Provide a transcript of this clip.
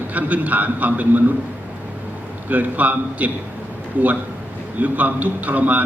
ขั้นพื้นฐานความเป็นมนุษย์ เกิดความเจ็บปวดหรือความทุกข์ทรมาน